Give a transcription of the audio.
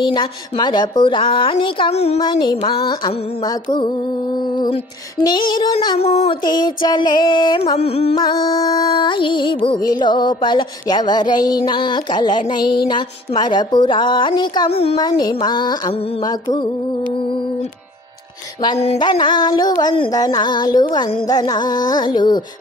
మరపురాని కమ్మని మా అమ్మకు. నీ రుణము తీర్చలేమమ్మా ఈ భువి లోపల ఎవరైనా కలనైనా మరపురాని కమ్మని మా అమ్మకు. వందనాలు వందనాలు వందనాలు.